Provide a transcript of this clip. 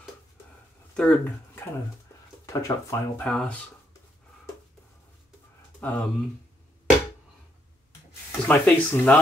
Third kind of touch-up final pass. Is my face